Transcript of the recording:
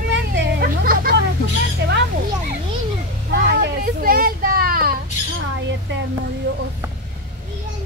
Mente, no te coges tu mente, vamos. Ay, Griselda. Ay, eterno Dios.